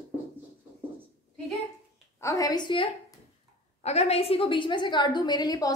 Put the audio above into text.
ठीक है। अब हेमिस्फीयर, अगर मैं इसी को बीच में से काट दूं, मेरे लिए।